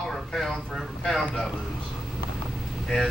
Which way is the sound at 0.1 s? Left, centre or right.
Centre.